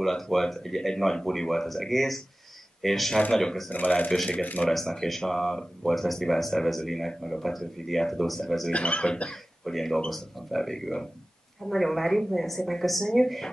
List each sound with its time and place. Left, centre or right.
0.0 s speech: centre
3.7 s speech: left
4.6 s speech: centre
8.7 s speech: left
9.7 s speech: centre